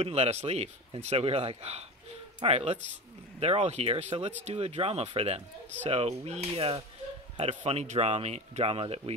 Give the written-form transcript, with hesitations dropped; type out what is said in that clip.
Wouldn't let us leave. And so we were like, oh, all right, they're all here, so let's do a drama for them. So we had a funny drama that we